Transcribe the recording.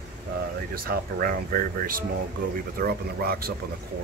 They just hop around, very, very small goby, but they're up in the rocks, up on the coral.